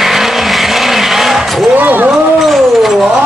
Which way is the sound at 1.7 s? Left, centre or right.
Right.